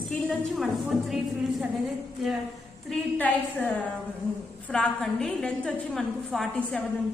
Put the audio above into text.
కింద వచ్చి మనకు 3 ఫీల్స్ అనేది 3 టైప్స్ ఫ్రాక్ అండి. లెంత్ వచ్చి మనకు 47.